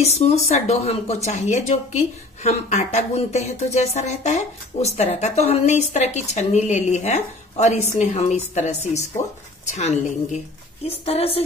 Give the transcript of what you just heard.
Smooth सा dough हमको चाहिए, जो कि हम आटा गूंदते हैं तो जैसा रहता है उस तरह का। तो हमने इस तरह की छन्नी ले ली है और इसमें हम इस तरह से इसको छान लेंगे। इस तरह से।